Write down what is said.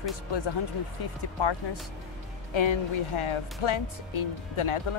Plus 150 partners, and we have plants in the Netherlands.